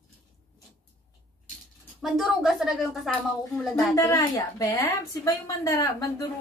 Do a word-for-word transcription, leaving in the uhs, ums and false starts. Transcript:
Mandurugas talaga yung kasama ko mula dati. Mandaraya, Bebs. Iba yung mandara, manduru.